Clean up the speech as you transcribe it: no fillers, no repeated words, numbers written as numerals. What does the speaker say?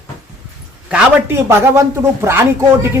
కాబట్టి భగవంతుడు ప్రాణికోటికి